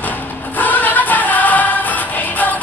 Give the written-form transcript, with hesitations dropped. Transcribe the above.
Hakuna Matata. Ain't no.